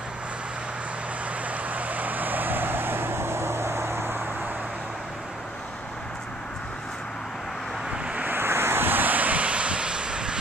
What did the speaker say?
(no speech)